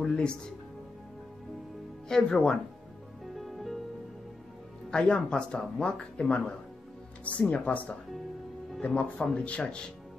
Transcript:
List. Everyone. I am Pastor Mark Emmanuel, Senior Pastor, the Mark Family Church.